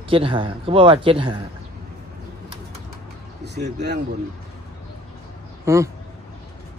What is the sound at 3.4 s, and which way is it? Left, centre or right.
Speech, right.